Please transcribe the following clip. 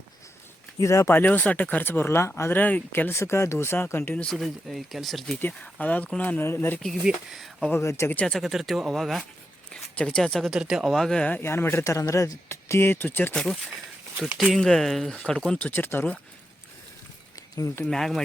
ಇದು poly house ಅಟ್ಟ ಖರ್ಚು ಬರೋಲ್ಲ, ಆದ್ರೆ ಕೆಲ್ಸಕ್ಕೆ ದಿವಸ ಕಂಟಿನ್ಯೂಸ್ ಕೆಲಸ ಇರ್ತೈತಿ. ಅದಾದ ಕೂಡ ನರ್ಕಿಗೆ ಭೀ ಅವಾಗ ಚಗಚಿ ಹಚ್ಚಕತ್ತಿರ್ತೇವೆ. ಅವಾಗ ಚಗಚಿ ಹಚ್ಚಕತ್ತಿರ್ತೇವೆ. ಅವಾಗ ಏನು ಮಾಡಿರ್ತಾರೆ ಅಂದ್ರೆ ತುತ್ತಿ ಚುಚ್ಚಿರ್ತಾರೆ. ತುತ್ತಿ ಹಿಂಗೆ ಕಡ್ಕೊಂಡು ಚುಚ್ಚಿರ್ತಾರೆ ಹಿಂಗೆ ಮ್ಯಾಗ.